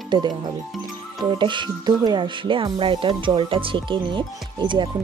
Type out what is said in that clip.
দেওয়া হবে। তো এটা সিদ্ধ হয়ে আসলে আমরা এটার জলটা ছেঁকে নিয়ে এই যে এখন।